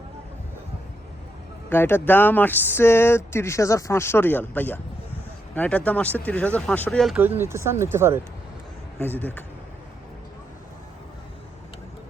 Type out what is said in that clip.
গাড়িটার দাম আসছে 30,500 রিয়াল ভাইয়া। গাড়িটার দাম আসছে 30,500 রিয়াল। কেউ যদি নিতে চান নিতে পারেন। এই যে দেখ।